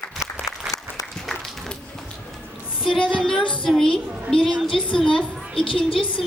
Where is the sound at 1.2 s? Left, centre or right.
Centre.